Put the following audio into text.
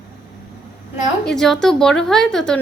নাও। এ যত বড় হয় তত।